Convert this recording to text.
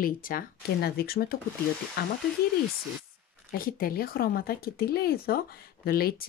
Λίτσα και να δείξουμε το κουτί ότι άμα το γυρίσεις, έχει τέλεια χρώματα και τι λέει εδώ; Εδώ λέει.